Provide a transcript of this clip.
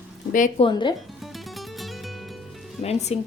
ಬೇಕು ಅಂದರೆ ಮೆಣಸಿನ್ಕಾಯಿ.